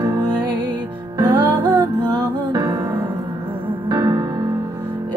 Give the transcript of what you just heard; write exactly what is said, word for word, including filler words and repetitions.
Way. No, no, no.